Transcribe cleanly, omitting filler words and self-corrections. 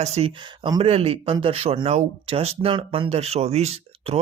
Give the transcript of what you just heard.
Amreli 1509, Jasdan 1520.